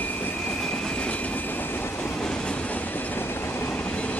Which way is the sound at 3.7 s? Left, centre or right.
Left.